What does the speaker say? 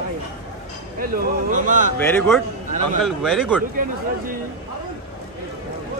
Hello. Very good uncle, very good.